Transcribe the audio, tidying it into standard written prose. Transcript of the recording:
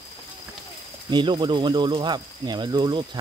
มีรูปมาดูรูปภาพเนี่ยมาดูรูป